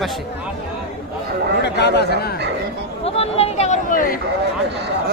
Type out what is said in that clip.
পাশে। ওটা গাব আছে না?